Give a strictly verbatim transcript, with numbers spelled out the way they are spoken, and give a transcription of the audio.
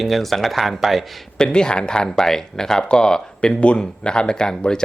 เงินสังฆทานไป เป็นวิหารทานไปนะครับ ก็เป็นบุญนะครับในการบริจาค